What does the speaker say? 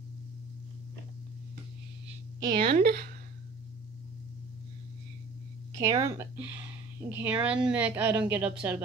And Karen Mick, I don't get upset about.